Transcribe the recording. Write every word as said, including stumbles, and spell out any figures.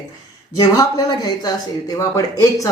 जेव्हा आपल्याला घ्यायचा असेल तेव्हा आपण एक.